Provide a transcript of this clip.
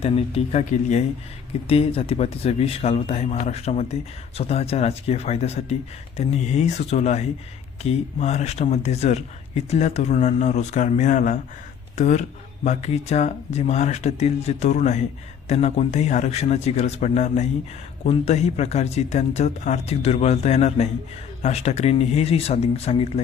त्यांनी टीका केली आहे की ते जातीपातीचं विष घालवत आहे महाराष्ट्रामध्ये स्वतःच्या राजकीय फायद्यासाठी. त्यांनी हेही सुचवलं आहे की महाराष्ट्रामध्ये जर इथल्या तरुणांना रोजगार मिळाला तर बाकीच्या जे महाराष्ट्रातील जे तरुण आहे त्यांना कोणत्याही आरक्षणाची गरज पडणार नाही, कोणत्याही प्रकारची त्यांच्यात आर्थिक दुर्बलता येणार नाही. राज ठाकरेंनी हेही सांगितलं.